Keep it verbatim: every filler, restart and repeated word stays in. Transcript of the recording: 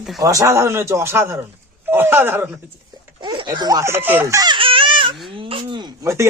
অসাধারণ হয়েছে, অসাধারণ, অসাধারণ হয়েছে। একটু মাথাটা খেয়ে দেখি। উম, ওইদিকে।